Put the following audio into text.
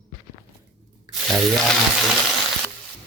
కళ్యాణాకు.